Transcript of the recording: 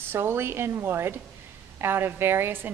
Solely in wood out of various.